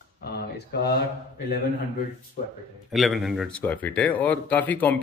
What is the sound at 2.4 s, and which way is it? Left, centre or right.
Speech, left.